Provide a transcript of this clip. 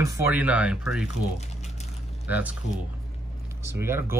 49, pretty cool. That's cool. So we got a gold.